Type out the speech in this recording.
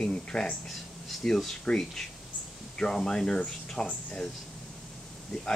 Tracks, steel screech, draw my nerves taut as the.